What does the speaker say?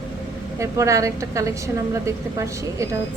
এরপরে আরেকটা কালেকশন আমরা দেখতে পাচ্ছি, এটা হচ্ছে।